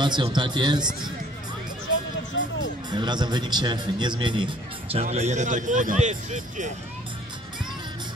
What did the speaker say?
Tak jest. Tym razem wynik się nie zmieni. Ciągle 1-1.